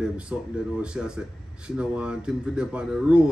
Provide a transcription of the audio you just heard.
Dem something deh now, she a seh she nuh want him fi deh pon di road.